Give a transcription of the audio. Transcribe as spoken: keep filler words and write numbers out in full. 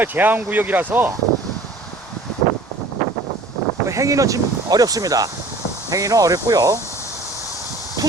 제한구역이라서 행위는 지금 어렵습니다. 행위는 어렵고요.